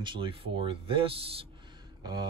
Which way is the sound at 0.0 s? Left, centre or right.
Centre.